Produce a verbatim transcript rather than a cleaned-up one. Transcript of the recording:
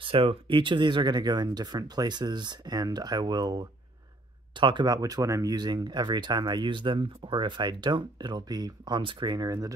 So each of these are gonna go in different places, and I will talk about which one I'm using every time I use them, or if I don't, it'll be on screen or in the